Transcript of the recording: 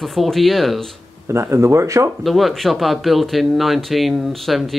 For 40 years. And that in the workshop? The workshop I built in 1970.